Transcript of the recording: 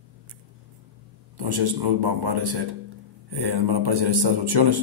Entonces nos van a aparecer estas opciones.